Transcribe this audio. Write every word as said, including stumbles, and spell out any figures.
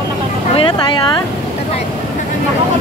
Uwi na tayo?